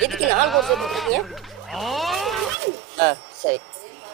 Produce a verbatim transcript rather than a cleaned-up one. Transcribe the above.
எதுக்கு இந்த ஆள் கோடு சேர்த்துட்டு இருக்கீங்க? ஆ சரி.